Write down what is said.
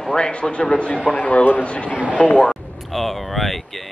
Ranks looks over to see his opponent anywhere 1164. All right, gang.